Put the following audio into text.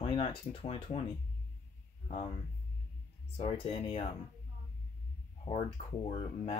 2019-2020. Sorry to any hardcore